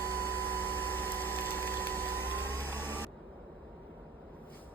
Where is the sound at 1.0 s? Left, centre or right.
Left.